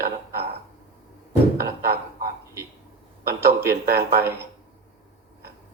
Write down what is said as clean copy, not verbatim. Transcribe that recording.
อนัตตา อนัตตาคือความที่ มันต้องเปลี่ยนแปลงไป